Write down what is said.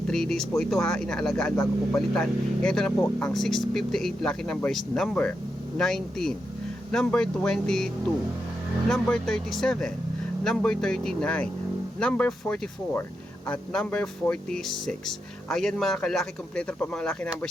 3 days po ito ha, inaalagaan bago po palitan. Ito na po ang 658 lucky numbers, number 19, number 22, number 37, number 39, number 44, at number 46. Ayan mga kalaki, kompleto po mga lucky numbers.